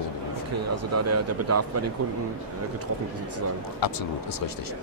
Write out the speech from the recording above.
Okay, also da der Bedarf bei den Kunden getroffen sozusagen. Absolut, ist richtig.